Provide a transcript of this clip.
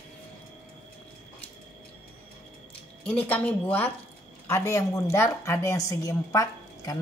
Ini kami buat, ada yang bundar, ada yang segi empat.